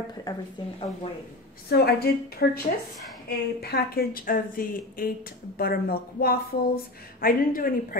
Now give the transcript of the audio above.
Put everything away. So I did purchase a package of the 8 buttermilk waffles. I didn't do any price.